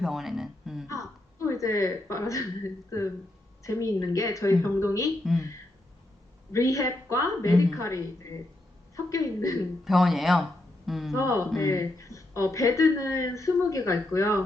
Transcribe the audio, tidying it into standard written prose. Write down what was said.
병원에는. 아, 또 이제 말하자면 좀 재미있는 게 저희 병동이 rehab과 medical이 이제 섞여 있는 병원이에요. 그래서 네, bed는 20개가 있고요.